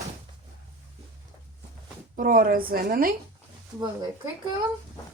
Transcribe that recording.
Прорезинений великий килим.